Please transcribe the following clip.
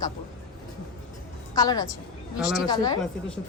কাপড়, কালার আছে, মিষ্টি কালার। প্লাস এটার সাথে।